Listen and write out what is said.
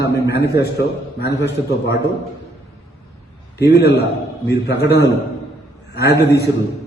మీ మేనిఫెస్టోతో పాటు టీవీలల్లో మీరు ప్రకటనలు యాడ్లు తీసిర్రు.